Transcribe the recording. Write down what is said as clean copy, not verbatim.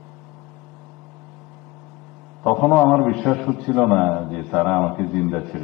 তখনও আমার বিশ্বাস হচ্ছিল না যে তারা আমাকে জিন্দা ছেড়ে।